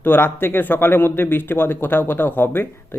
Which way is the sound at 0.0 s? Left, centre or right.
Left.